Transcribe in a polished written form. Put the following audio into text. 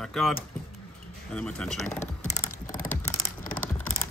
God, and then my tensioning.